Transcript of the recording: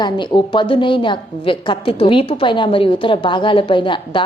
ఓ పదునైన కత్తితో వీపు పైన మరియు ఇతర భాగాలపైన.